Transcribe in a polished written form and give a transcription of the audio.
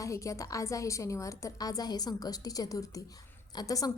आहे की आता आज आहे शनिवार, तर आज आहे संकष्टी चतुर्थी. आता.